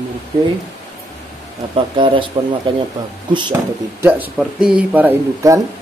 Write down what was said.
Murbe, apakah respon makannya bagus atau tidak seperti para indukan.